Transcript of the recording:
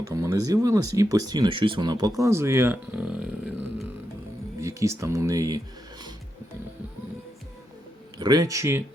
Там у мене з'явилась, і постійно щось вона показує, якісь там у неї речі.